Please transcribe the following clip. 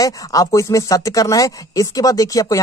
आपको इसमें सत्य करना है। इसके बाद देखिए आपको।